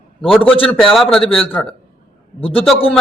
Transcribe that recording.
నోటికొచ్చిన పేలాపన అది పేలుతున్నాడు. బుద్ధి తక్కువ.